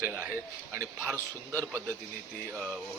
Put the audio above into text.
आहे आणि फार सुंदर पद्धतीने ती.